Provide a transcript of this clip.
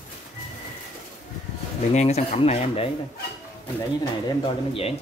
Bề ngang cái sản phẩm này em để đây, em để như thế này để em đo cho nó dễ.